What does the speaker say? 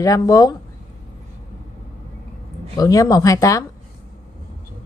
RAM 4, bộ nhớ 128.